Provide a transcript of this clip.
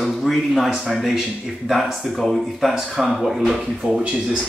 A really nice foundation if that's the goal, if that's kind of what you're looking for, which is this